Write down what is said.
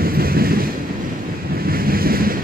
(no speech)